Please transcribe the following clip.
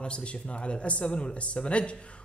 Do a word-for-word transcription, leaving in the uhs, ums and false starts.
نفس اللي شفناه على ال إس سبعة وال إس سبعة Edge.